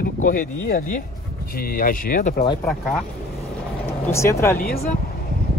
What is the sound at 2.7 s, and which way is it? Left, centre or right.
Speech, centre.